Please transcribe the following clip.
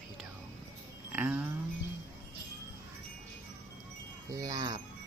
พี่น้อง อ้าว ลาบ